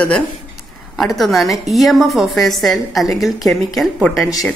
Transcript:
അടുത്തതാണ് EMF of A cell അല്ലെങ്കിൽ chemical potential.